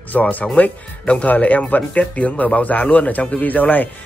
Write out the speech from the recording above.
dò sóng mic. Đồng thời là em vẫn test tiếng và báo giá luôn ở trong cái video này.